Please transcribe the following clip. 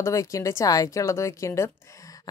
വെക്കുന്നുണ്ട്, ചായക്കുള്ളത് വെക്കുന്നുണ്ട്.